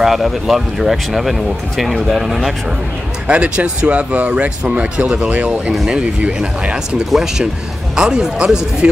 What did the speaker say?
Proud of it, love the direction of it, and we'll continue with that on the next record. I had a chance to have Rex from Kill Devil Hill in an interview, and I asked him the question, how does it feel?